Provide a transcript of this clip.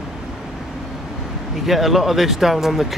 You get a lot of this down on the